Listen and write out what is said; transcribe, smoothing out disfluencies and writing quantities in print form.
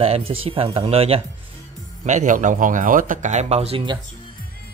Là em sẽ ship hàng tận nơi nha. Máy thì hoạt động hoàn hảo hết, tất cả em bao zin nha.